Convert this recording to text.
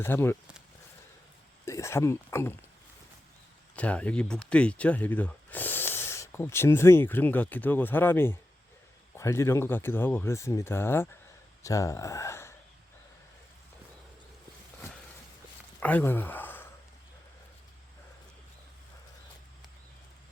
3을 3 한번. 자, 여기 묵대 있죠? 여기도 꼭 짐승이 그런 것 같기도 하고 사람이 관리를 한 것 같기도 하고 그렇습니다. 자, 아이고, 아이고.